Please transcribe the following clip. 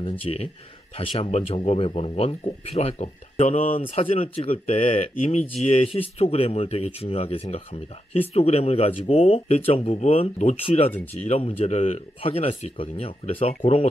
맞는지 다시 한번 점검해 보는 건 꼭 필요할 겁니다. 저는 사진을 찍을 때 이미지의 히스토그램을 되게 중요하게 생각합니다. 히스토그램을 가지고 일정 부분 노출이라든지 이런 문제를 확인할 수 있거든요. 그래서 그런